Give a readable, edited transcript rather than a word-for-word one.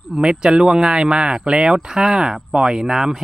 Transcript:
เม็ดจะร่วงง่ายมาก แล้วถ้าปล่อยน้ำ